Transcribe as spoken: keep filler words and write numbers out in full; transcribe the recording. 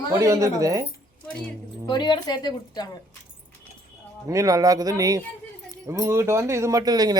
பொடி வந்துருக்குது. பொடியோட சேர்த்தே கொடுத்துட்டாங்க. மீன் நல்லா இருக்குது. நீ இவங்ககிட்ட வந்து இது மட்டும் இல்லைங்க.